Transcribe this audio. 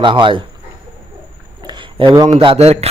হয় এবং যাদের।